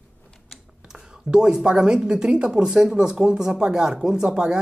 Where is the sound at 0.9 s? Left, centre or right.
Centre.